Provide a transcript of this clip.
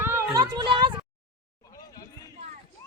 চলে।